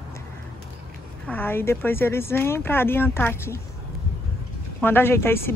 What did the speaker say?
Aí depois eles vêm pra adiantar aqui. Quando ajeitar esse